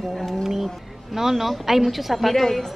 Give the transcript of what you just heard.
Bonito. No, no, hay muchos zapatos.